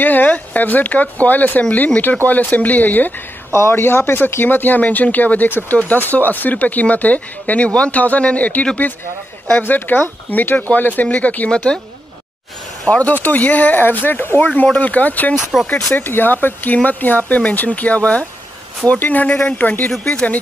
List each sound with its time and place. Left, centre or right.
0.0 s speech: left
3.5 s a man's voice: left
12.9 s speech: left
15.5 s speech: centre
15.9 s speech: left
20.1 s speech: left